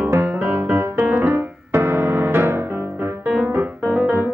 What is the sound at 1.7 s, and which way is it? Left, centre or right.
Music, right.